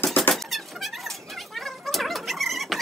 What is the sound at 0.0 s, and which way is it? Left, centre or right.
Squeak, left.